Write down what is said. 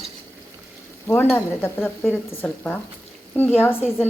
ಬೋಂಡ ಅಂದರೆ ದಪ್ಪ ದಪ್ಪ ಇರುತ್ತೆ ಸ್ವಲ್ಪ. ನಿಮ್ಗೆ ಯಾವ ಸೈಜಲ್ಲಿ.